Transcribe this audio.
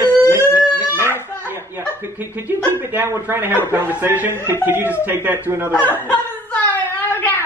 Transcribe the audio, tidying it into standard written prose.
Yeah. Could you keep it down? We're trying to have a conversation. Could you just take that to another room, please? I'm sorry. Okay.